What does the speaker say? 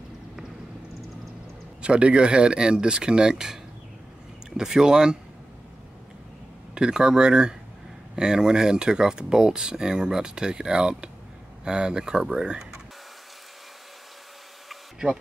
So I did go ahead and disconnect the fuel line to the carburetor and went ahead and took off the bolts, and we're about to take out the carburetor. Drop